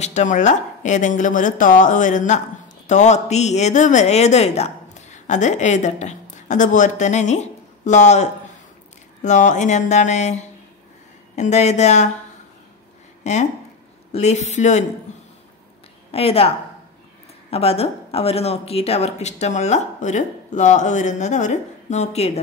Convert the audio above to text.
ഇഷ്ടമുള്ള ഏതെങ്കിലും ഒരു തോ വരുന്ന തോ തീ ഏത് എഴുതാം, അത് എഴുതട്ടെ. അതുപോലെ തന്നെ ഇനി ലോ, ലോ ഇനി എന്താണ്, എന്താ എഴുതുക? ലിഫ്ലുൻ എഴുതാം. അപ്പം അത് അവർ നോക്കിയിട്ട് അവർക്കിഷ്ടമുള്ള ഒരു ലോ വരുന്നത് അവർ നോക്കി എഴുതട്ടെ.